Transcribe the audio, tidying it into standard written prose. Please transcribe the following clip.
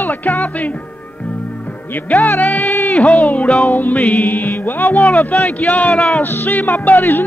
Chillicothe, you got a hold on me. Well, I want to thank y'all, and I'll see my buddies in